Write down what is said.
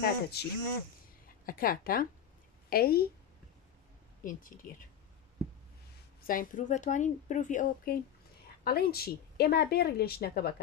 ئەکاتە چی؟ ئەکاتە A interior. زین proof ئەتوانین proof ی ئەوە بکەین. ئەڵێن چی؟ ئێمە بێ relation ەکە بەکە.